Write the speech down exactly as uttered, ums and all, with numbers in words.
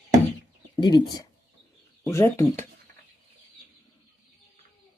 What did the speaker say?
Дивіться, уже тут.